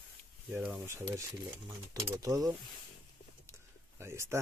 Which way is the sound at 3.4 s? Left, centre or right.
Centre.